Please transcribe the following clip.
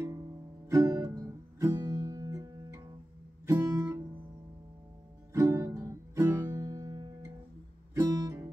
(no speech)